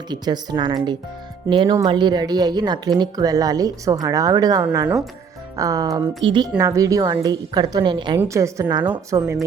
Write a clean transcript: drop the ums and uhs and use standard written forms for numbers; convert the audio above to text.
ఇచ్చేస్తున్నానండి. నేను మళ్ళీ రెడీ అయ్యి నా క్లినిక్కి వెళ్ళాలి. సో హడావిడిగా ఉన్నాను. ఇది నా వీడియో అండి. ఇక్కడితో నేను ఎండ్ చేస్తున్నాను. సో మేము.